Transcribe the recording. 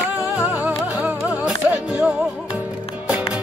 Señor.